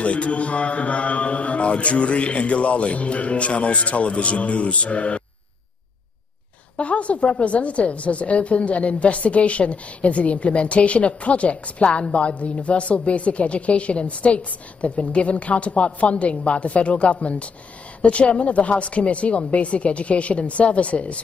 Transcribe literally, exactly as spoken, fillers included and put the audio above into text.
Ajuri Ngelale, Channels Television News. The House of Representatives has opened an investigation into the implementation of projects planned by the Universal Basic Education in states that have been given counterpart funding by the federal government. The chairman of the House Committee on Basic Education and Services,